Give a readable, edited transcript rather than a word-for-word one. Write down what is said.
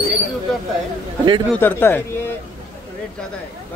Rate भी उतरता है। रेट भी उतरता है। रेट ज़्यादा है।